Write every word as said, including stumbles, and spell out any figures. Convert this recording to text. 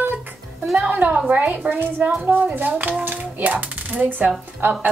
Look, a mountain dog, right? Bernese mountain dog, is that what they are? Yeah, I think so. Oh, I